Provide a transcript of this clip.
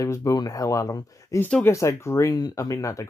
They was booing the hell out of him. And he still gets that green, I mean, not the